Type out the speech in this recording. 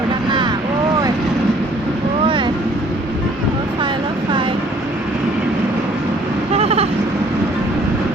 ด้านหน้า โอ้ย โอ้ย รถไฟ รถไฟ